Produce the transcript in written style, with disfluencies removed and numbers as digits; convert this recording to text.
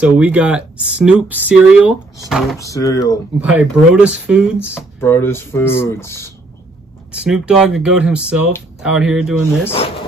So we got Snoop Cereal. Snoop Cereal. By Broadus Foods. Broadus Foods. Snoop Dogg the Goat himself out here doing this.